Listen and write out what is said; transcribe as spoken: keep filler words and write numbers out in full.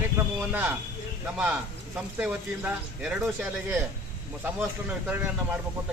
ಕಾರ್ಯಕ್ರಮವನ್ನು ನಮ್ಮ ಸಂಸ್ಥೆ ವತಿಯಿಂದ ಎರಡೂ ಶಾಲೆಗೆ ಸಮವಸ್ತ್ರನ ವಿತರಣೆಯನ್ನು ಮಾಡಬೇಕು ಅಂತ.